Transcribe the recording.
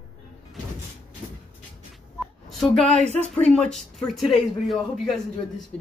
So guys, that's pretty much for today's video. I hope you guys enjoyed this video.